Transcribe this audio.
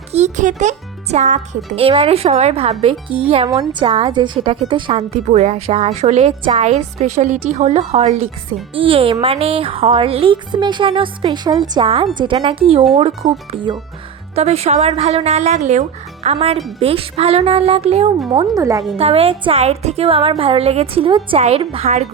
কি খেতে? চা খেতে। এবারে সবাই ভাববে কি এমন চা যে সেটা খেতে শান্তিপুরে আসা। আসলে চায়ের স্পেশালিটি হলো হরলিক্সে, মানে হরলিক্স মেশানো স্পেশাল চা, যেটা নাকি ওর খুব প্রিয়। তবে সবার ভালো না লাগলেও আমার বেশ ভালো না লাগলেও মন্দ লাগেনি। তবে চায়ের থেকেও আমার ভালো লেগেছিল চায়ের ভাঁড়।